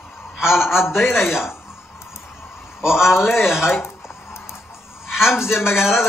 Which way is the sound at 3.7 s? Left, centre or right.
Left.